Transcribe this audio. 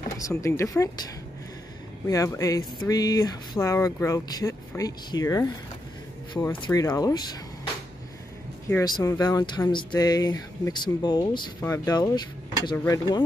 Something different. We have a 3 flower grow kit right here for $3. Here are some Valentine's Day mixing bowls, $5. Here's a red one.